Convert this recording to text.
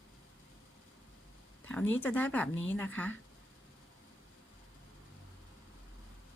แถวนี้จะได้แบบนี้นะคะ